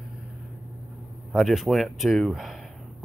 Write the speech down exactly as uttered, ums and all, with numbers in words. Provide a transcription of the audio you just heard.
I just went to